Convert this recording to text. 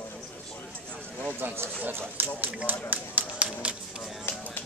Well done, sir. Well done.